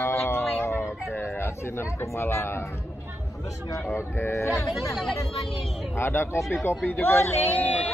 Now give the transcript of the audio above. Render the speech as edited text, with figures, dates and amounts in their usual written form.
Oke, asinan Kumalang. Oke. Ada kopi-kopi juga nih.